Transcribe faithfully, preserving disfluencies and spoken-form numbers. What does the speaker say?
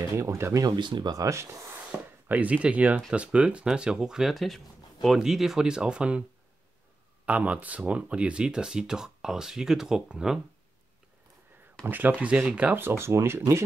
Und da bin ich auch ein bisschen überrascht, weil ihr seht ja hier das Bild, ne, ist ja hochwertig. Und die D V D ist auch von Amazon. Und ihr seht, das sieht doch aus wie gedruckt, ne? Und ich glaube, die Serie gab es auch so nicht. Nicht.